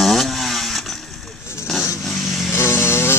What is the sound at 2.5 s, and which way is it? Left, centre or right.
Motorcycle, left.